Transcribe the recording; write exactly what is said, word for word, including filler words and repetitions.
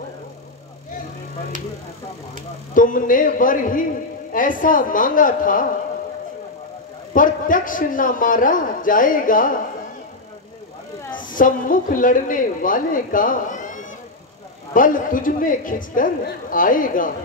तुमने वर ही ऐसा मांगा था, प्रत्यक्ष ना मारा जाएगा, सम्मुख लड़ने वाले का बल तुझ में खिंचकर आएगा।